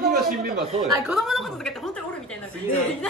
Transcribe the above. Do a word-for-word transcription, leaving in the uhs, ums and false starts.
の新メンバーそうよ。あ、子供のこととかって本当におるみたいな。いない。